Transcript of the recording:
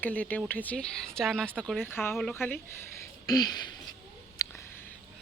লেটে উঠেছি, চা নাস্তা করে খাওয়া হলো খালি।